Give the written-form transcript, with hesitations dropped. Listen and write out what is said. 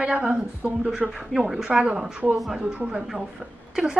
压盘很松，就是用我这个刷子往上戳的话，就戳出来不少粉。这个腮。